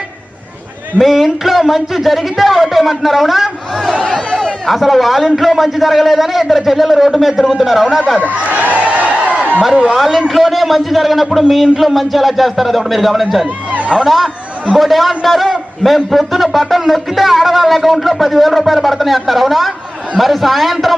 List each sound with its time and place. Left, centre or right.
1.0 s a man's voice: centre
4.0 s speech: centre
4.6 s a man's voice: centre
8.2 s a sound: right
9.9 s a man's voice: centre
13.7 s a sound: right
13.9 s a man's voice: centre